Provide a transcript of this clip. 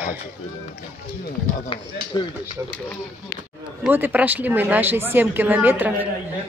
Вот и прошли мы наши 7 километров.